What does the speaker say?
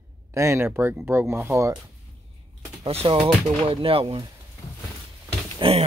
Dang, that broke my heart. I sure hope it wasn't that one. Damn.